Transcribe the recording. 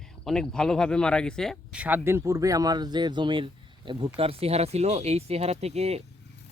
অনেক ভালোভাবে মারা গেছে। 7 দিন পূর্বে আমার যে জমির ভুট্টার চেহারা ছিল, এই চেহারা থেকে।